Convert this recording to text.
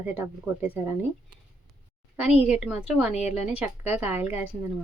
కాసేటప్పుడు కొట్టేశారని. కానీ ఈ చెట్టు మాత్రం 1 ఇయర్లోనే చక్కగా కాయలు కాసిందనమాట.